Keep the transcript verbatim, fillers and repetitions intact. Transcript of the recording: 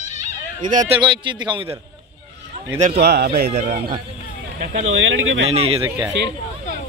इधर तेरे को एक चीज दिखाऊं, इधर इधर तो हाँ, अबे इधर आना। धक्का तो होएगा लड़की पे। नहीं नहीं, ये देख क्या है। फिर।